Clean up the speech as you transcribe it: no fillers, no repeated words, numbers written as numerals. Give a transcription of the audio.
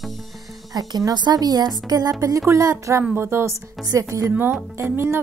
¿A que no sabías que la película Rambo 2 se filmó en